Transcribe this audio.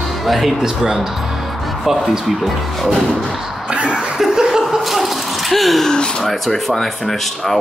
I hate this brand. Fuck these people. Oh. All right, so we finally finished our